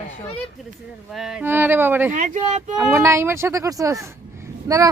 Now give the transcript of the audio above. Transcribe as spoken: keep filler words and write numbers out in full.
আরে বাবারে, আমার নাইমের সাথে করছস, দাঁড়া।